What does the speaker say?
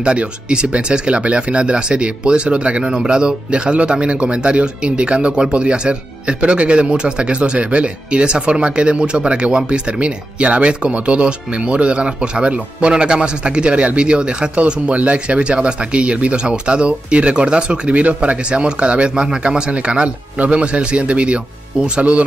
Comentarios, y si pensáis que la pelea final de la serie puede ser otra que no he nombrado, dejadlo también en comentarios indicando cuál podría ser. Espero que quede mucho hasta que esto se desvele, y de esa forma quede mucho para que One Piece termine, y a la vez, como todos, me muero de ganas por saberlo. Bueno, nakamas, hasta aquí llegaría el vídeo, dejad todos un buen like si habéis llegado hasta aquí y el vídeo os ha gustado, y recordad suscribiros para que seamos cada vez más nakamas en el canal. Nos vemos en el siguiente vídeo. Un saludo.